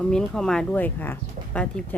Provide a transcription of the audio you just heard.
มเมนต์เข้ามาด้วยค่ะป้าทิพย์